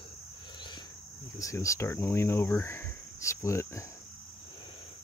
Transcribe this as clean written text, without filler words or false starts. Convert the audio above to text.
You can see it's starting to lean over, split.